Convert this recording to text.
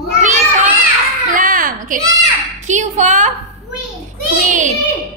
P for plum. Okay. Q for queen.